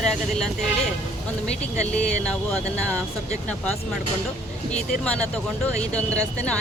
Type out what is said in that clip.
ಆಗೋದಿಲ್ಲ ಅಂತ ಹೇಳಿ ಒಂದು ಮೀಟಿಂಗಲ್ಲಿ ನಾವು ಅದನ್ನು ಸಬ್ಜೆಕ್ಟ್ನ ಪಾಸ್ ಮಾಡಿಕೊಂಡು ಈ ತೀರ್ಮಾನ ತಗೊಂಡು ಇದೊಂದು ರಸ್ತೆನ.